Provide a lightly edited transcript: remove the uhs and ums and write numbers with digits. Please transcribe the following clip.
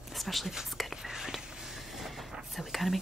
Especially if it's good food. So we gotta make